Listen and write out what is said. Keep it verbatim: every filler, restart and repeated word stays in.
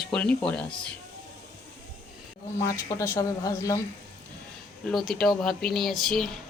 করে নি, পরে আসছি। মাছ কটা সবে ভাজলাম, লতিটাও ভাপিয়ে নিয়েছি।